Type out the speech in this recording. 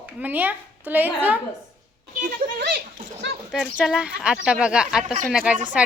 म्हण्या तुला यायचं? तर चला, आता बघा, आता संध्याकाळचे.